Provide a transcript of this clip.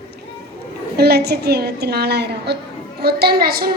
1,24,000. மொத்தம் ரசூல்.